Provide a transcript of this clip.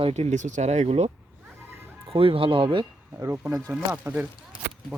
কোয়ালিটির লিচু চারা এগুলো খুবই ভালো হবে রোপণের জন্য আপনাদের।